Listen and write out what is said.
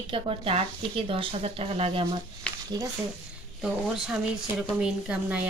পরীক্ষা করতে 8 থেকে 10 হাজার টাকা লাগে আমার, ঠিক আছে? তো ওর স্বামীর সেরকম ইনকাম নাই।